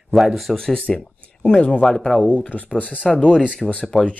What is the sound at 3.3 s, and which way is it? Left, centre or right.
Speech, centre.